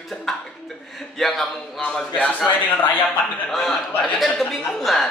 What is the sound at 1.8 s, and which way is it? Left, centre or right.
Speech, left.